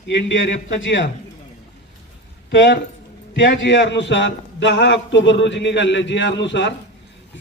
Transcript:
NDRFचा GR. तर त्या GR नुसार 10 ऑक्टोबर रोजी निघालेल्या GR नुसार.